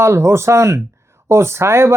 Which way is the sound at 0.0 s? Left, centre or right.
Right.